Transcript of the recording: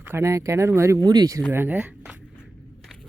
கிணறு மாதிரி மூடி வச்சுருக்குறாங்க.